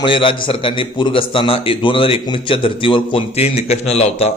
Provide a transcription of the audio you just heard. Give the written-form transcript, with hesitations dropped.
त्यामुळे राज्य सरकारने पूरग्रस्तांना 2019च्या धर्तीवर कोणतेही निकष न लावता.